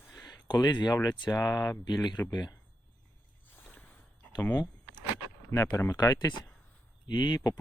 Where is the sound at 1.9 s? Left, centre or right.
Left.